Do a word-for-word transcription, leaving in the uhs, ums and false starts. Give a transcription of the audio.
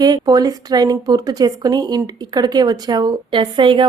Police training పూర్తి చేసుకుని ఇక్కడికే వచ్చావు. ఎస్ఐగా.